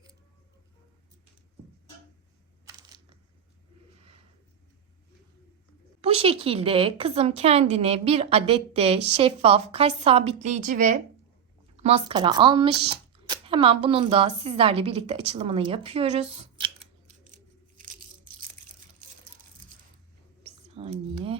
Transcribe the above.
Bu şekilde kızım kendine bir adet de şeffaf kaş sabitleyici ve maskara almış. Hemen bunun da sizlerle birlikte açılımını yapıyoruz. Bir saniye.